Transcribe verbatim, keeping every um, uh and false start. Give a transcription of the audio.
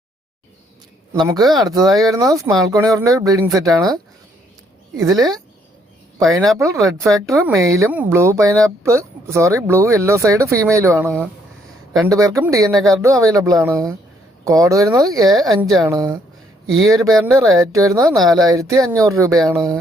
നമുക്ക് അടുത്തതായി വരുന്നത് സ്മാൾ കൊണിയൂറിന്റെ ഒരു ബ്രീഡിംഗ് സെറ്റാണ്. ഇതിൽ pineapple red factor മെയിലും blue pineapple sorry blue yellow side ഫീമെയിലുമാണ്. രണ്ടു പേർക്കും D N A കാർഡും അവൈലബിൾ ആണ്. കോഡ് വരുന്നത് എ അഞ്ചാണ്. ഈ ഒരു പെയറിന്റെ റേറ്റ് വരുന്നത് നാലായിരത്തി അഞ്ഞൂറ് രൂപയാണ്.